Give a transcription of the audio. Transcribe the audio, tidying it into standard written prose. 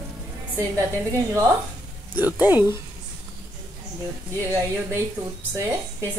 Você ainda tem daquele jiló? Eu tenho. Aí eu dei tudo pra você. Pensei.